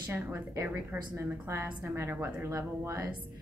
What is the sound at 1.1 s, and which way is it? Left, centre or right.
Speech, right.